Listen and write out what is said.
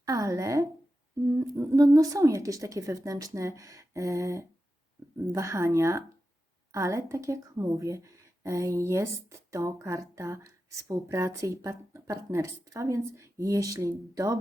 Ale no są jakieś takie wewnętrzne wahania, ale tak jak mówię, jest to karta współpracy i partnerstwa, więc jeśli